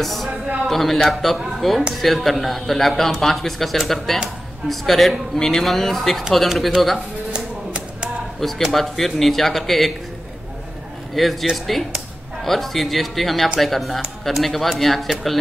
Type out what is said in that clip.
तो हमें लैपटॉप को सेल करना है, तो लैपटॉप हम 5 पीस का सेल करते हैं जिसका rate minimum 6000 rupees होगा। उसके बाद फिर नीचे आकर के एक SGST और CGST हमें अप्लाई करना है। करने के बाद यहाँ एक्सेप्ट कर।